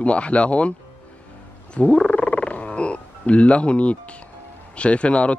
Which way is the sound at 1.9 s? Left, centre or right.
Left.